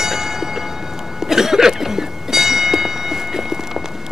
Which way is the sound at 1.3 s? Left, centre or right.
Centre.